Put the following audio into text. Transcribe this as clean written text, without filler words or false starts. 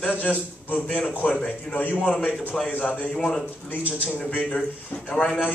That's just with being a quarterback. You know, you want to make the plays out there. You want to lead your team to victory. And right now,